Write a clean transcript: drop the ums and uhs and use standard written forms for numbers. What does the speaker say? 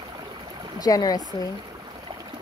Generously.